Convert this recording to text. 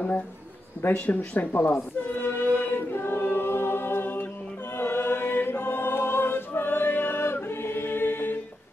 Deixa-nos sem palavras.